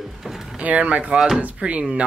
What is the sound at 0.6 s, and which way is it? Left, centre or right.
Speech, right.